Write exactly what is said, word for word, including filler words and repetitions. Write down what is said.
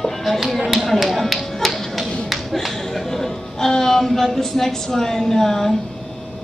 Right here in front of you. Um, but this next one, uh,